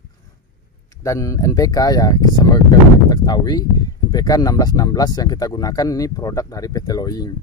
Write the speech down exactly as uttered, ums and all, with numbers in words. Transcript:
Dan N P K ya, sebagaimana kita ketahui, N P K enam belas enam belas yang kita gunakan ini produk dari P T Loing.